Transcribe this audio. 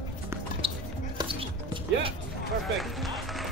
Yeah, perfect.